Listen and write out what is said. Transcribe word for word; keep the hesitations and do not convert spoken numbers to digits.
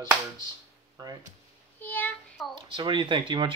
Buzzwords, right? Yeah. Oh. So what do you think? Do you want